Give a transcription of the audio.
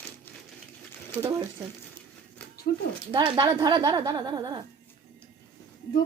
ছোট ভার্সন। ছোট। দাঁড়া দাঁড়া দাঁড়া দাঁড়া দাঁড়া দাঁড়া দাঁড়া।